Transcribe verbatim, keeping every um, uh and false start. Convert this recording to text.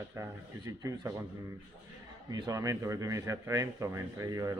Stata così chiusa con un isolamento per due mesi a Trento, mentre io ero